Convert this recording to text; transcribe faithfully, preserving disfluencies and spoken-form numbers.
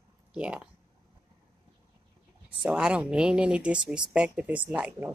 Yeah. So I don't mean any disrespect if it's like no